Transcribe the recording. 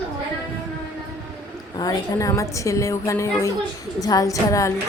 আর এখানে আমার ছেলে ওখানে ওই ঝাল ছাড়া আলু।